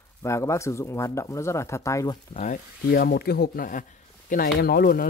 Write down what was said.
Và các bác sử dụng hoạt động nó rất là thật tay luôn. Đấy, thì một cái hộp này, cái này em nói luôn, nó.